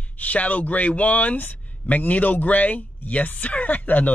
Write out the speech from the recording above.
Shadow Gray ones, Magneto Gray. Yes, sir. I know.